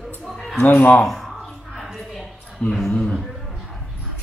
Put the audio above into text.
Nó ngon.